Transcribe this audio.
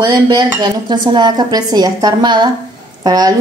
Pueden ver, ya nuestra ensalada caprese ya está armada para.